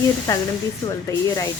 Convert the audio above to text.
ഈ ഒരു തകിടും പീസ് പോലത്തെ ഈ ഒരു